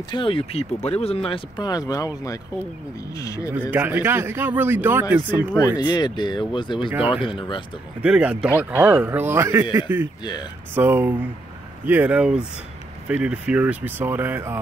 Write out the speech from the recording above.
Tell you people, but it was a nice surprise. But I was like, holy shit! It got really dark at some points. Yeah, it did. It was darker than the rest of them. And then it got darker. Like, yeah. So, yeah, that was Fate of the Furious. We saw that.